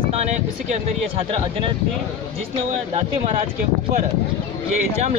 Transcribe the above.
स्थान है, उसी के अंदर ये छात्रा अध्ययनरत थी, जिसने वह दाती महाराज के ऊपर ये इल्ज़ाम।